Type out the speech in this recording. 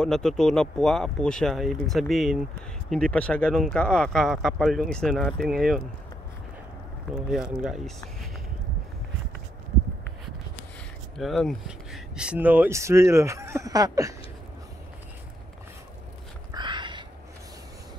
Natutunaw po siya. Ibig sabihin, hindi pa siya ganun kakapal yung snow natin ngayon. So, ayan guys. Ayan. Snow is real.